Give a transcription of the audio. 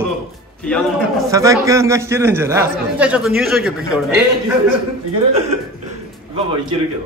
ピアノ。佐々木君が弾けるんじゃない？じゃあちょっと入場曲弾いて俺。いける？まあまあいけるけど。